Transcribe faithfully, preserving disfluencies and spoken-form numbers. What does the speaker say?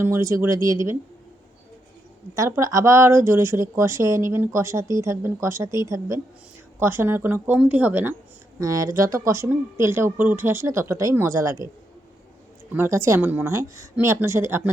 মরিচের গুঁড়া দিয়ে দিবেন। তারপর আবারও জোরে সোরে কষিয়ে নেবেন, কষাতেই থাকবেন, কষাতেই থাকবেন, কষানোর কোনো কমতি হবে না। আর যত কষাবেন তেলটা উপরে উঠে আসলে ততটাই মজা লাগে, আমার কাছে এমন মনে হয়। আমি আপনার সাথে আপনার।